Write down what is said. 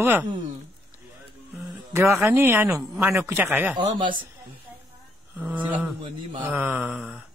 Gerakan ni anu, manuk kucakap ka? Oh, Mas. Silah meni, Mas.